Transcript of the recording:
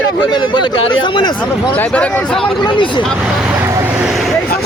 বলে গাড়ি সামান আছে, ড্রাইভারের সামানগুলো নিছে। এই।